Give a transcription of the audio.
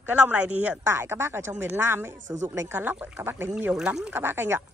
Cái lồng này thì hiện tại các bác ở trong miền Nam ấy sử dụng đánh cá lóc ấy, các bác đánh nhiều lắm các bác anh ạ.